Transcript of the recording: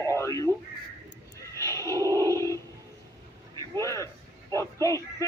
Are you? Beware, for Ghost.